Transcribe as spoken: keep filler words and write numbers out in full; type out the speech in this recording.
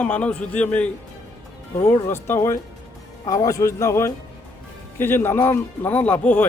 માનવ સુધી અમે રોડ રસ્તા હોય, આવાસ યોજના હોય કે જે નાના નાના લાભો હોય.